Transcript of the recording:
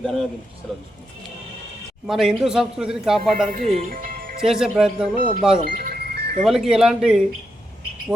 ధన్యవాదాలు సెలవు తీసుకుంటున్నాను. మన హిందూ సంస్కృతిని కాపాడడానికి చేసే ప్రయత్నంలో భాగం. ఎవరికి ఎలాంటి.